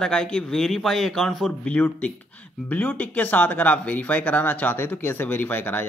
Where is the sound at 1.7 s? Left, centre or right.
Left.